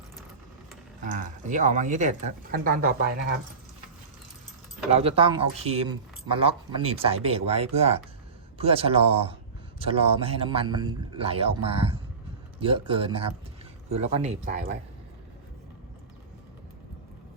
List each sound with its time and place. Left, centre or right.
1.0 s speech: centre
4.9 s speech: centre